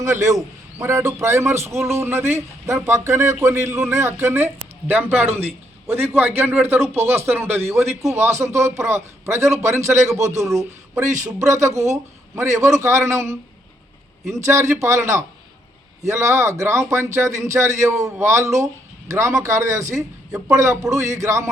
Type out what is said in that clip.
లేవు. మరి అటు ప్రైమరీ స్కూల్ ఉన్నది, దాని పక్కనే కొన్ని ఇల్లు ఉన్నాయి, అక్కడనే డంప్యాడ్ ఉంది. ఓ దిక్కు అగ్గంటి పెడతారు, పొగ వస్తూనే ఉంటుంది. ఓ దిక్కు వాసనతో ప్రజలు భరించలేకపోతున్నారు. మరి ఈ శుభ్రతకు మరి ఎవరు కారణం? ఇన్ఛార్జి పాలన. ఎలా గ్రామ పంచాయతీ ఇన్ఛార్జి వాళ్ళు, గ్రామ కార్యదర్శి ఎప్పటికప్పుడు ఈ గ్రామ.